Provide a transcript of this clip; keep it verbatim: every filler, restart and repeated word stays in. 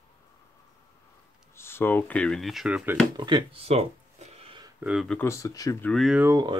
So okay, we need to replace it. Okay, so uh, because the cheap drill,